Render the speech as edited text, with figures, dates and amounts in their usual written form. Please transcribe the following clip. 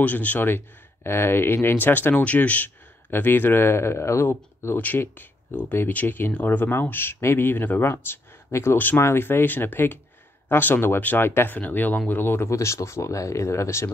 Sorry, intestinal juice of either a little chick, little baby chicken, or of a mouse, maybe even of a rat. Make a little smiley face and a pig. That's on the website, definitely, along with a load of other stuff, look there, ever similar.